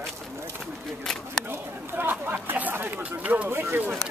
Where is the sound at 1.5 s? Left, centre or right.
Right.